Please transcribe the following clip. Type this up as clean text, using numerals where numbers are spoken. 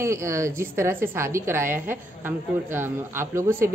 जिस तरह से शादी कराया है, हमको आप लोगों से।